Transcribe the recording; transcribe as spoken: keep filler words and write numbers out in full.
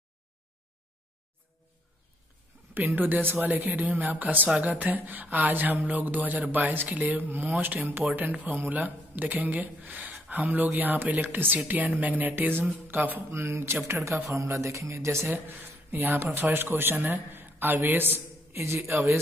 Pintu Deswal academy में आपका स्वागत है। आज हम लोग दो हज़ार बाईस के लिए most important formula देखेंगे। हम लोग यहाँ पर electricity and magnetism का चैप्टर का फॉर्मूला देखेंगे। जैसे यहाँ पर फर्स्ट क्वेश्चन है, आवेश इज आवेश।